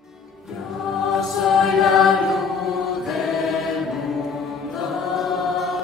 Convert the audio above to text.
Yo soy la luz del mundo.